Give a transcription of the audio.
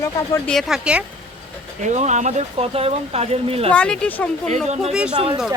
কাপড় দিয়ে থাকে। এবং আমাদের কথা এবং কাজের মিল আছে। কোয়ালিটি সম্পূর্ণ, খুবই সুন্দর।